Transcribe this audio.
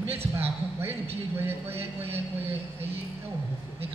Mate baako, ɔyɛ ne PhD, ɔyɛ ɛyi ɛwɔ hɔ.